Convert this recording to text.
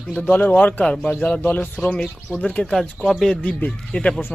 কিন্তু দলের ওয়ার্কার বা যারা দলের শ্রমিক ওদেরকে কাজ কবে দিবে, এটা প্রশ্ন।